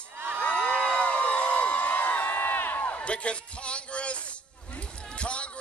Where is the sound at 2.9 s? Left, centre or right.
Left.